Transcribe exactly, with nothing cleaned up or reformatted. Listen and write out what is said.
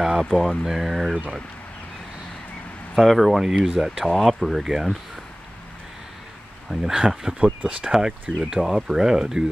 Cap on there, but if I ever want to use that topper again, I'm gonna have to put the stack through the topper. I gotta do